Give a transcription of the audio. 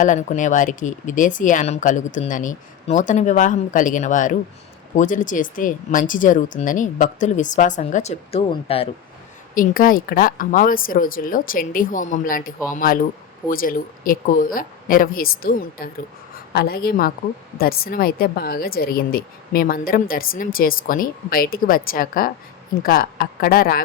అనుకునే వారికి విదేశీయానం కలుగుతుందని, నూతన వివాహం కలిగిన వారు పూజలు చేస్తే మంచి జరుగుతుందని భక్తులు విశ్వాసంగా చెప్తూ ఉంటారు. ఇంకా ఇక్కడ అమావాస్య రోజుల్లో చండీ హోమం లాంటి హోమాలు, పూజలు ఎక్కువగా నిర్వహిస్తూ ఉంటారు. అలాగే మాకు దర్శనం అయితే బాగా జరిగింది. మేమందరం దర్శనం చేసుకొని బయటికి వచ్చాక ఇంకా అక్కడ.